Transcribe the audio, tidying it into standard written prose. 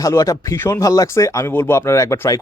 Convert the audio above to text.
হালুয়াটা ভীষণ ভালো লাগছে, আমি বলবো আপনারা একবার ট্রাই।